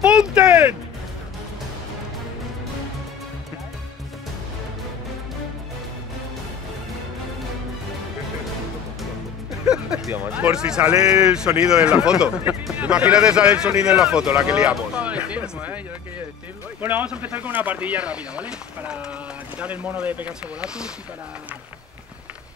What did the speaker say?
¡Apunten! Por si sale el sonido en la foto. Imagínate sale el sonido en la foto, la que liamos. Bueno, vamos a empezar con una partidilla rápida, ¿vale? Para quitar el mono de pegarse bolazos y para...